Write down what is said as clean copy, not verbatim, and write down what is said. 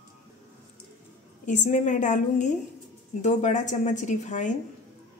इसमें मैं डालूंगी 2 बड़ा चम्मच रिफाइन।